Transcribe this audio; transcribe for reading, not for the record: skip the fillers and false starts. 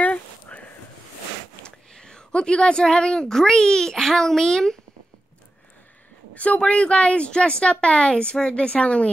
Hope you guys are having a great Halloween. So what are you guys dressed up as for this Halloween?